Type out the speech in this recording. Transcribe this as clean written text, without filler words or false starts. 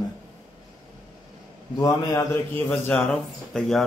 दुआ में याद रखिए, बस जा रहा हूँ तैयार।